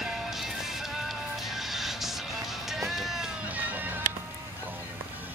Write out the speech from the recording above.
That's much funner.